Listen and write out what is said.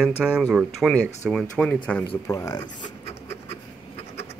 10 times, or 20x to win 20 times the prize.